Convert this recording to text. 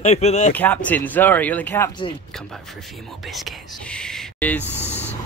Over there. The captain, sorry, you're the captain. Come back for a few more biscuits. Shh. Is.